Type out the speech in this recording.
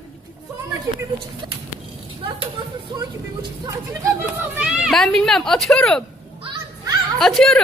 Sonraki 1,5 saat. Last of Us'ın sonraki 1,5 saatini Ben bilmem. Atıyorum. Atıyorum.